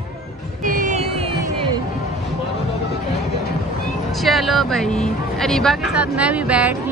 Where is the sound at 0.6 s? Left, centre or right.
Right.